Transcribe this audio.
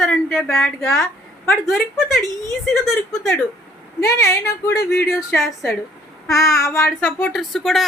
అంటే బ్యాడ్గా వాడు దొరికిపోతాడు, ఈజీగా దొరికిపోతాడు. కానీ అయినా కూడా వీడియోస్ చేస్తాడు. వాడి సపోర్టర్స్ కూడా.